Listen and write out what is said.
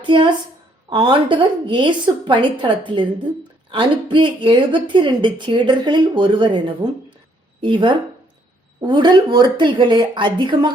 மத்தியாஸ் ஆண்டவர் இயேசு பணித்தளத்திலிருந்து அனுப்பிய 72 சீடர்களில் ஒருவர் எனவும், இவர் உடல் ஒருத்தல்களை அதிகமாக